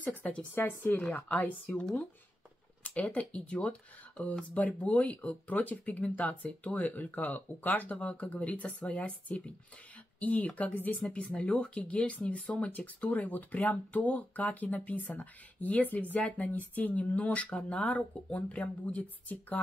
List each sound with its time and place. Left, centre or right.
0.0 s speech: left